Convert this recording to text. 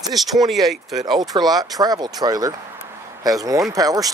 This 28-foot ultralight travel trailer has one power